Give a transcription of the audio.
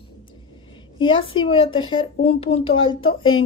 Y así voy a tejer un punto alto en